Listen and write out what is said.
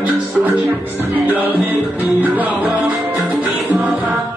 Your tracks today. Your make me.